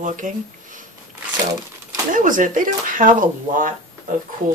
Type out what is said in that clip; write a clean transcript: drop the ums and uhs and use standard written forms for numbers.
Looking. So that was it. They don't have a lot of cool